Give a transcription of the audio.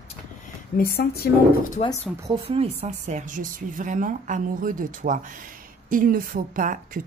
Mes sentiments pour toi sont profonds et sincères. Je suis vraiment amoureux de toi. Il ne faut pas que